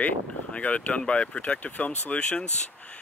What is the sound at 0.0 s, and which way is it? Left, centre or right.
Speech, left.